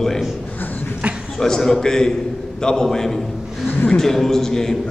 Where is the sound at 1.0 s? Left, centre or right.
Right.